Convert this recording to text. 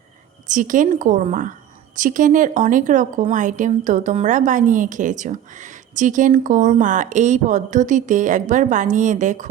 Chicken korma. চিকেনের অনেক রকম আইটেম তো তোমরা বানিয়ে খেয়েছো। চিকেন কোরমা এই পদ্ধতিতে একবার বানিয়ে দেখো।